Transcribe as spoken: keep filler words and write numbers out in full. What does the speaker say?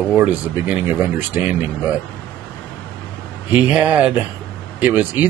Lord is the beginning of understanding, but he had, it was either